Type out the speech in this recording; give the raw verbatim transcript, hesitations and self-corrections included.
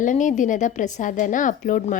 ಮೊದಲನೇ ದಿನದ ಪ್ರಸಾದನ ಅಪ್ಲೋಡ್.